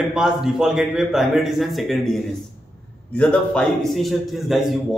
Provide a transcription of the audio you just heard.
Mask, default gateway, primary DNS, secondary DNS. These are the five essential things, guys, you want.